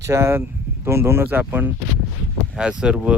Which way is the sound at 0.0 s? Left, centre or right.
Right.